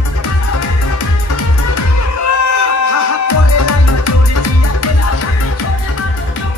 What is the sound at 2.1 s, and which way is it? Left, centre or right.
Music, left.